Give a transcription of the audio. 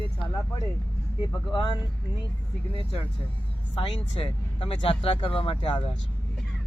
છાલા પડે એ ભગવાનની સિગ્નેચર છે, સાઇન છે, તમે જાત્રા કરવા માટે આવ્યા છો.